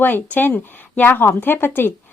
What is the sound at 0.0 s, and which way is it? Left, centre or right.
Speech, left.